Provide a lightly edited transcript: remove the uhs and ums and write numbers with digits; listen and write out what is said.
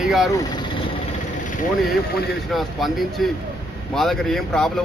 గారు ఫోన్ చేసినా స్పందించి మా దగ్గర ఏం ప్రాబ్లం.